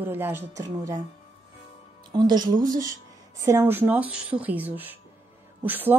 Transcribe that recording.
Por olhares de ternura. Onde as luzes serão os nossos sorrisos, os flocos.